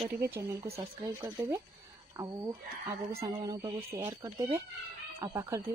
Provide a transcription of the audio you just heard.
କରିବେ, ଚ୍ୟାନେଲକୁ ସବସ୍କ୍ରାଇବ୍ କରିଦେବେ ଆଉ ଆଗକୁ ସାଙ୍ଗମାନଙ୍କ ପାଖକୁ ସେୟାର କରିଦେବେ ଆଉ ପାଖରେ ଥିବା।